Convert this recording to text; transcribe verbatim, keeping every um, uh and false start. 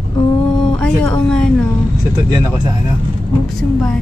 Oh, ay oo nga no. Sa to, diyan ako sa ano. Oops, yung bata.